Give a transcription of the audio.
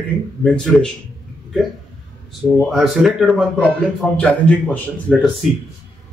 Mensuration. Okay, so I have selected one problem from challenging questions. Let us see.